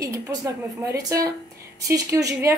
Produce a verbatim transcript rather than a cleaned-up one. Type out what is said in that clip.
И ги пуснахме в Марица. Всички оживяха.